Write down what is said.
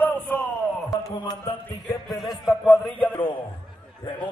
Aplauso al comandante y jefe de esta cuadrilla.